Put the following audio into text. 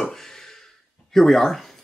Here we are.